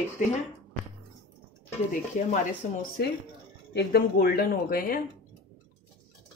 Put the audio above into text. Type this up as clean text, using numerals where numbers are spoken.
देखते हैं, ये देखिए हमारे समोसे एकदम गोल्डन हो गए हैं।